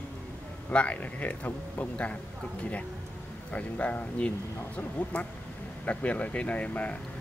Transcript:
Lại là cái hệ thống bông tàn cực kỳ đẹp và chúng ta nhìn nó rất là hút mắt. Đặc biệt là cây này mà.